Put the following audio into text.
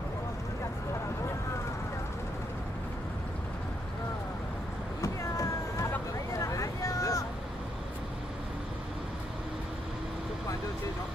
조금 앉아도.